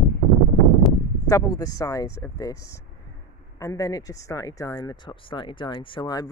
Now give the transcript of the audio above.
Double the size of this. And then it just started dying, the top started dying. So I